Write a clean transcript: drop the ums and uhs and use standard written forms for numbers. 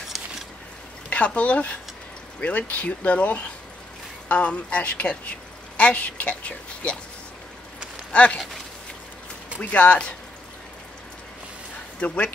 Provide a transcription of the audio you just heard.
Couple of really cute little ash catchers, yes. Okay. We got the Wick.